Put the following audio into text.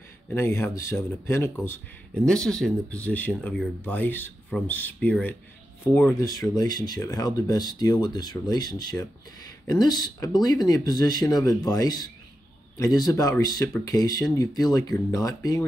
And now you have the Seven of Pentacles. And this is in the position of your advice from Spirit for this relationship, how to best deal with this relationship. And this, I believe, in the position of advice, it is about reciprocation. You feel like you're not being